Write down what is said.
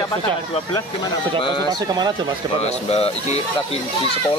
Sudah 12 gimana? Sudah konsultasi kemana aja, Mas? Mas, Mbak, ini lagi di sekolah.